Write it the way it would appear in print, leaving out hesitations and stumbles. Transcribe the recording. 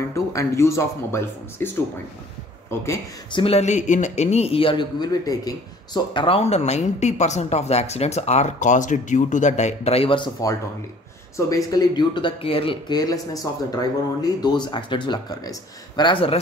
2.2 and use of mobile phones is 2.1. Okay, similarly in any year you will be taking, so around 90% of the accidents are caused due to the driver's fault only. So basically due to the carelessness of the driver only, those accidents will occur, guys. Whereas the rest